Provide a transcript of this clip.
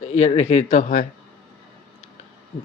রেখে দিতে হয়।